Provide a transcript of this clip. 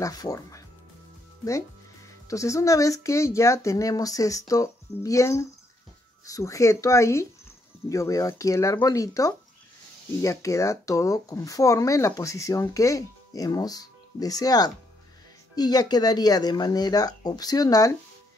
La forma. ¿Ven? Entonces, una vez que ya tenemos esto bien sujeto ahí, yo veo aquí el arbolito y ya queda todo conforme en la posición que hemos deseado. Y ya quedaría de manera opcional.